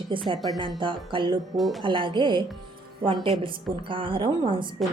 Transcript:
సరిపడినంత కల్లుప్పు, అలాగే 1 టేబుల్ స్పూన్ కారం, 1 స్పూన్.